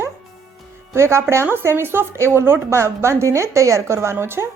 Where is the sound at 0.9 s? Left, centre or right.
Right.